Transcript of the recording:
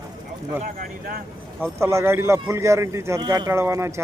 बर. अवताला गाडीला फुल गॅरंटीच्या, गाठाळवानाच्या.